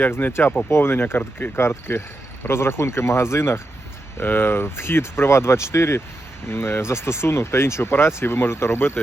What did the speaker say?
Як зняття, поповнення картки, розрахунки в магазинах, вхід в Приват24, застосунок та інші операції ви можете робити.